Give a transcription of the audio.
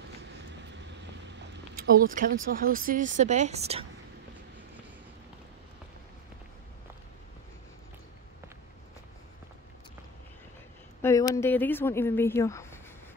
Old council houses the best. Maybe one day these won't even be here.